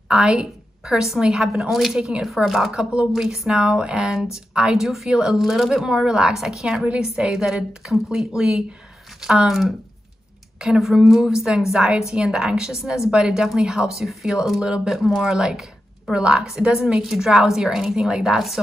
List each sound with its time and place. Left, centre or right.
0.1 s a woman's voice: centre
3.1 s a woman's voice: centre
4.7 s a woman's voice: centre